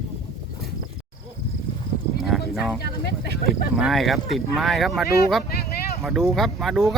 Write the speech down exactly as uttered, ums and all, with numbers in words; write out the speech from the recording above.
นะพี่น้อง ติดไม้ครับ ติดไม้ครับมาดูครับ มาดูครับมาดูครับ.